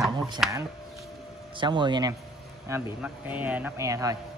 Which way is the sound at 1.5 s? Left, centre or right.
Centre.